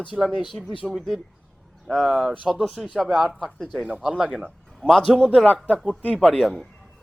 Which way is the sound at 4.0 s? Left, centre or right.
Centre.